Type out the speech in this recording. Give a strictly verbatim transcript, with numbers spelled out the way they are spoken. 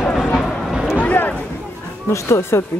Ну что, все-таки.